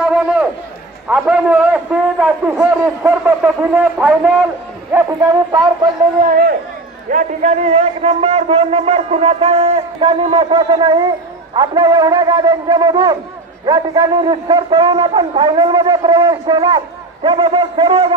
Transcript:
आपण व्यवस्थित अतिशय रितसर पद्धतीने फायनल या ठिकाणी पार पडलेली आहे. या ठिकाणी 1 नंबर 2 नंबर कुणाचा आहे ठिकाणी महत्वाचं नाही. आपल्या एवढ्या गाड्यांच्या मधून या ठिकाणी रितसर पळून आपण फायनल मध्ये प्रवेश केला त्याबद्दल सर्व.